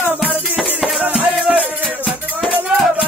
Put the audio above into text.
Bharati.